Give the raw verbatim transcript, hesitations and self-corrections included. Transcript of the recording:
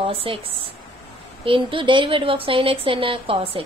Cos x into derivative of sin x என்ன? Cos.